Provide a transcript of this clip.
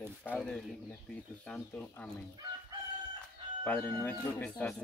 Del Padre, del Hijo y del Espíritu Santo. Amén. Padre nuestro que estás